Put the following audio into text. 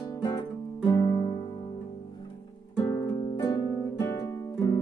(no speech)